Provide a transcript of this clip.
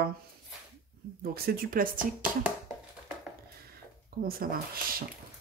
Donc c'est du plastique. Comment ça marche?